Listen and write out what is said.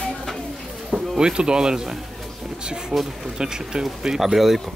8 dólares, velho. Quero que se foda. O importante é ter o peito. Abre ela aí, pô.